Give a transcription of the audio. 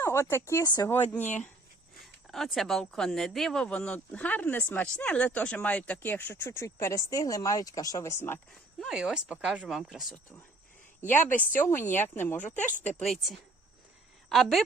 Отакі сьогодні. Оце балконне диво, воно гарне, смачне, але теж мають такі, якщо чуть-чуть перестигли, мають кашовий смак. Ну і ось покажу вам красоту. Я без цього ніяк не можу. Теж в теплиці. Аби